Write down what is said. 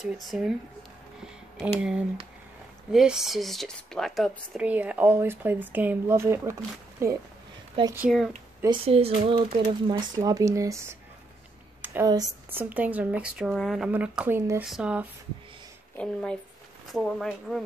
To it soon. And this is just Black Ops 3. I always play this game. Love it. Recommend it. Back here, this is a little bit of my slobbiness. Some things are mixed around. I'm gonna clean this off in my floor. My room.